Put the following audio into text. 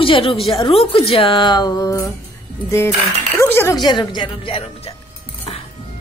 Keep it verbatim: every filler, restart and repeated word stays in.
जा रुक जा रुक जाओ, दे दे, रुक जा रुक जा रुक जा रुक जा रुक जा।